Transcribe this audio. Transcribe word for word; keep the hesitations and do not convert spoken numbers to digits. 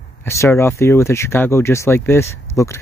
I started off the year with a Chicago just like this. Looked